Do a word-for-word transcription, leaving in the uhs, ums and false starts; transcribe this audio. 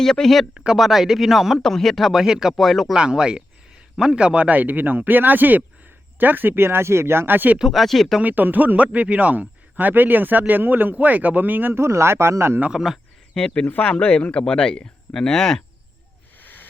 อย่าไปเฮ็ดก็บ่ได้เด้พี่น้อง มันต้องเฮ็ด ถ้าบ่เฮ็ดก็ปล่อยรกร้างไว้ มันก็บ่ได้เด้พี่น้อง เปลี่ยนอาชีพ จักสิเปลี่ยนอาชีพหยัง อาชีพทุกอาชีพต้องมีต้นทุนหมดเด้พี่น้อง ให้ไปเลี้ยงสัตว์เลี้ยงงัวเลี้ยงควายก็บ่มีเงินทุนหลายปานนั้นเนาะครับเนาะ เฮ็ดเป็นฟาร์มเลยมันก็บ่ได้ นั่นนะ